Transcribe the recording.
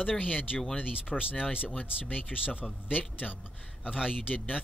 Other hand, you're one of these personalities that wants to make yourself a victim of how you did nothing.